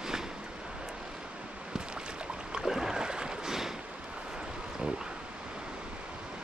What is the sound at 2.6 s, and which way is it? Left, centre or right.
Boat, centre.